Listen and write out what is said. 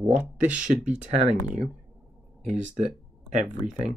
What this should be telling you is that everything